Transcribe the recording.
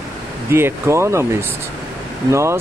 The Economist, nós